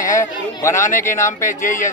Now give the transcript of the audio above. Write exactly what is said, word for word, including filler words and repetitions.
है बनाने के नाम पे जे।